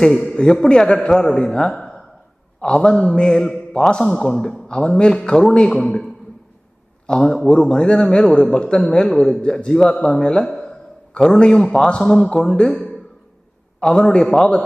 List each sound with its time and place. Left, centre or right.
0.3 s a man's voice: centre
7.2 s a man's voice: centre
13.7 s a man's voice: centre